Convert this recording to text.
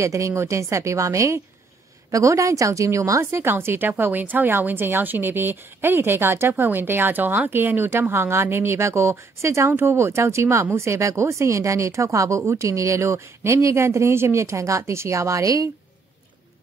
တဲ့သတင်းကိုတင်ဆက်ပေးပါမယ်။ပဲခူးတိုင်းကြောင်ကြီးမြို့မှာစစ်ကောင်စီတပ်ဖွဲ့ဝင်600ဝန်းကျင်ရောက်ရှိနေပြီးအဲ့ဒီထဲကတပ်ဖွဲ့ဝင်100ကျော်ဟာ KNU တပ်မဟာ5နယ်မြေဘက်ကိုစစ်ကြောင်းထိုးဖို့ကြောက်ကြီးမှမူဆယ်ဘက်ကိုစစ်ရင်တန်းတွေထွက်ခွာဖို့ဦးတည်နေတယ်လို့နယ်မြေခံသတင်းရင်းမြစ်ထံကသိရှိရပါတယ်။